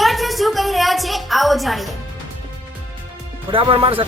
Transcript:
વિદ્યાર્થીઓ શું કહી રહ્યા છે, આવો જાણીએ. ખોડા પરમાર.